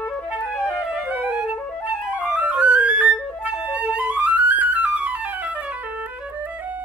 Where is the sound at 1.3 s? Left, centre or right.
Right.